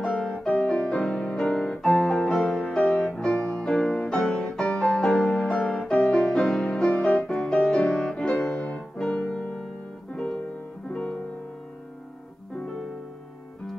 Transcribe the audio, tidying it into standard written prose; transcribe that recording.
(no speech)